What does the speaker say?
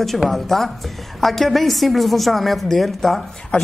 Desativado, tá? Aqui é bem simples o funcionamento dele, tá? A